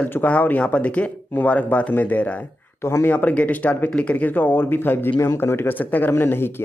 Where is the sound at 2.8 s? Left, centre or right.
Left.